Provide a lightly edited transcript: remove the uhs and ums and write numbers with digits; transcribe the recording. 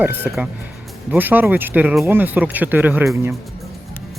Персика. Двошаровий 4 рулони 44 гривні.